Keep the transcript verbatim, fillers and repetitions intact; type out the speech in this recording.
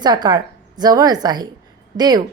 काळ जवळच आहे. देव.